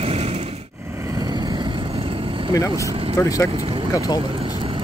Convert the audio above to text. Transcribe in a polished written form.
I mean, that was 30 seconds ago. Look how tall that is.